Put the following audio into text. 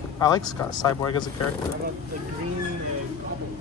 I like Scott Cyborg as a character. How about the green?